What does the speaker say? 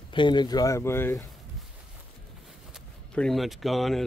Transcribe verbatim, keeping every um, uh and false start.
Painted driveway, pretty much gone.